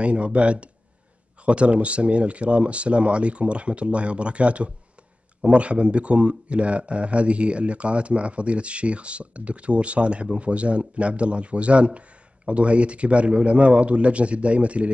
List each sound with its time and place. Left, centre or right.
0.0 s speech: right